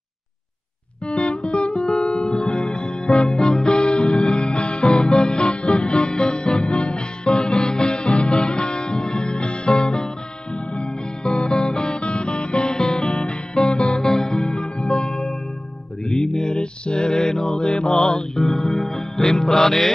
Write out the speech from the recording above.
Primer sereno de mayo, tempranero.